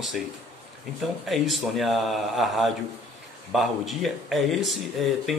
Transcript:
Conceito. Então é isso, Tony, a Rádio Barrodia é esse, tem